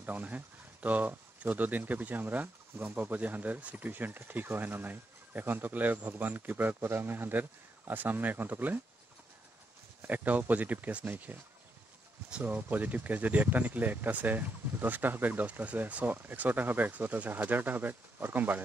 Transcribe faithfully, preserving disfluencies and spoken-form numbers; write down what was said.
Lockdown है। तो चौदह दिन के पीछे हमरा গম পাবো যে হাঁদের সিচুয়েশনটা ঠিক হয় না নাই। এখন তকলে ভগবান কৃপা করা में হাঁদের আসাম में এখন তকলে একটাও পজিটিভ কেস নাই খেয়ে। So positive case যদি একটা নিকলে একটা সে দশটা হবে, দশটা সে একশোটা হবে, একশোটা সে হাজারটা হবে, ওরকম বাড়ে।